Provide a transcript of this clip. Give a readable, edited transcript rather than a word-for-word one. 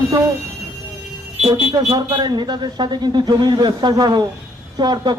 কিন্তু পতিত সরকারের নেতাদের সাথে কিন্তু জমির ব্যবসা সহ চর।